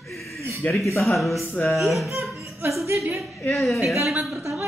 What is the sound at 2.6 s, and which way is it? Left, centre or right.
Laughter, right.